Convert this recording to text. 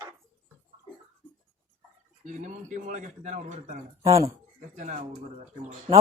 ಈಗ ನಿಮ್ಮ ಟೀಮ್ ಒಳಗೆ ಎಷ್ಟು ಜನ ಹುಡುಗರು ಇರ್ತಾರಣ್ಣ? ಹಾಂ. ಎಷ್ಟು ಜನ ಹುಡುಗರು ಇರ್ತಾರೆ ಟೀಮ್ ಒಳಗೆ? ನಾವು.